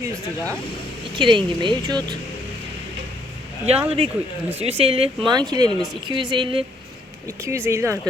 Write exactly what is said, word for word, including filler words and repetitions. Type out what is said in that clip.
yüz lira. İki rengi mevcut. Yağlı beguilimiz yüz elli, mankilerimiz iki yüz elli, iki yüz elli arkadaşlar.